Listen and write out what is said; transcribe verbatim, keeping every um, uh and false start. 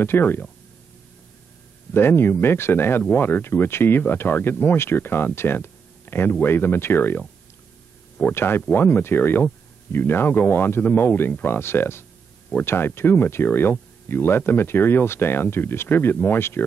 Material. Then you mix and add water to achieve a target moisture content and weigh the material. For type one material, you now go on to the molding process. For type two material, you let the material stand to distribute moisture.